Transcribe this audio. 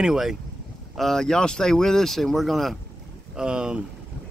Anyway, y'all stay with us, and we're gonna.